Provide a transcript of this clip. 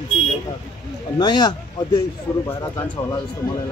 एउटा नयाँ अध्याय सुरु भएर जान्छ होला जस्तो मलाई।